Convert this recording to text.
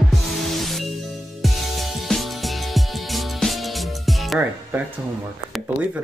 Alright, back to homework. Believe it